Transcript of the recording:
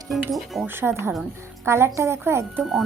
কিন্তু অসাধারণ। কালারটা দেখো একদম।